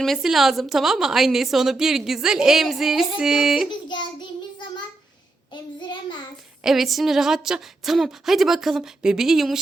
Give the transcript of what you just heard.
Lazım, tamam mı? Annesi onu bir güzel emzirsin. Evet, yoksa biz geldiğimiz zaman emziremez. Evet, şimdi rahatça. Tamam, hadi bakalım. Bebeği yumuşak.